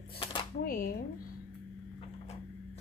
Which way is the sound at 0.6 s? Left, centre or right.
Left.